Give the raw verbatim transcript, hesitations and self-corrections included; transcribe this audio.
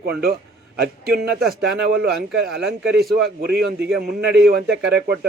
ಕೊಂಡು ಅತ್ಯುನ್ನತ ಸ್ಥಾನವನ್ನು ಅಂಕ ಅಲಂಕರಿಸುವ ಗುರಿಯೊಂದಿಗೆ ಮುನ್ನಡೆಯುವಂತೆ ಕರೆ ಕೊಟ್ಟರು.